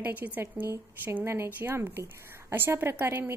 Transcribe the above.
टमाट्याची चटणी, शेंगदाण्याची आमटी अशा प्रकारे मी.